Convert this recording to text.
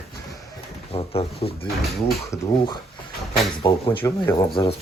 Отак, тут дві, двох, двох. Там з балкончиком. Ну, я вам зараз.